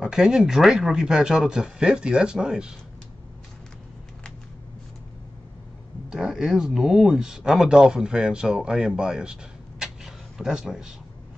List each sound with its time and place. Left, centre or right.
0.0 s speech: centre
6.0 s speech: centre